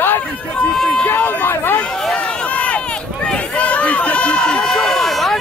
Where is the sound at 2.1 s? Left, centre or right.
Left; by 5.4 s centre.